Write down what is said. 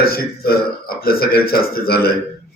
आपल्या सगळ्यांच्या हस्ते झालंय.